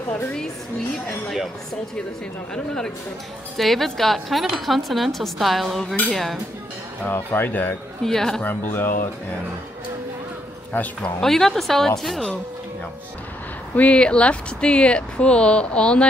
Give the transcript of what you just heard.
Buttery, sweet, and like salty at the same time. I don't know how to explain. David's got kind of a continental style over here. Fried egg, scrambled egg, and hash brown. Oh, you got the salad waffles. Too. Yeah. We left the pool all night.